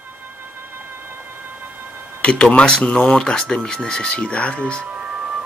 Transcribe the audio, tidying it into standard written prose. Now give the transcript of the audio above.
Que tomas notas de mis necesidades.